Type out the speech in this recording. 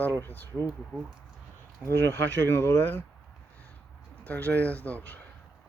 Darło się coś. Może hasiok na dole. Także jest dobrze.